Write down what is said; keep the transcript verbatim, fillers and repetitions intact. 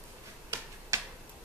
(no speech)